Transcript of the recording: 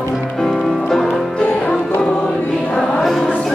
Atte on kool, mida armastab.